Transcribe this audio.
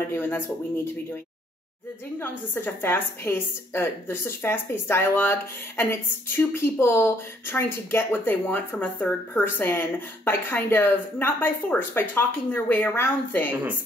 To do, and that's what we need to be doing. The Dingdongs is such a fast-paced, there's such fast-paced dialogue, and it's two people trying to get what they want from a third person by kind of, not by force, by talking their way around things.